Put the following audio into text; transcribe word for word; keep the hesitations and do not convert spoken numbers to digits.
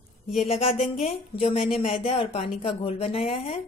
ये लगा देंगे जो मैंने मैदा और पानी का घोल बनाया है।